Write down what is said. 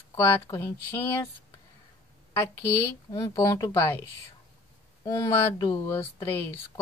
Quatro correntinhas, aqui um ponto baixo, uma, duas, três,